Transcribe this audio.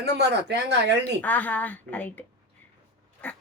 தென்னை மரம், தேங்காய், இளநீ. ஆஹா, கரெக்ட்.